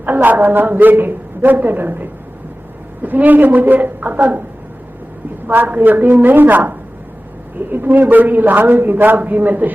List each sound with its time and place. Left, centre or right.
0.0 s a man's voice: right
5.5 s a man's voice: right